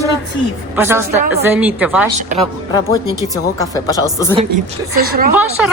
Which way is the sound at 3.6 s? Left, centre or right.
Centre.